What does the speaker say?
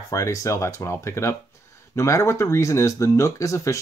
Friday sale. That's when I'll pick it up. No matter what the reason is, the Nook is officially